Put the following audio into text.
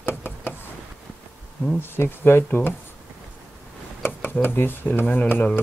6 by 2. So this element will.